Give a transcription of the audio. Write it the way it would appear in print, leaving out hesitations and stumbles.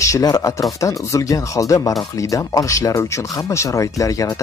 Kishilar atrofdan uzilgan holda maroqli dam olishlari uchun hamma sharoitlar yaratilgan.